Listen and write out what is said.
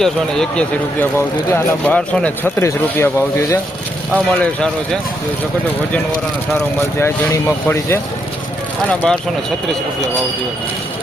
1181 રૂપિયા ભાવ થયો છે. આના 1236 રૂપિયા ભાવ થયો છે. આ માલ એ સારો છે, જોઈ શકો છો, વજનવાળાનો સારો માલ છે. આ ઝીણી મગફળી છે. આના 1236 રૂપિયા ભાવ થયો છે.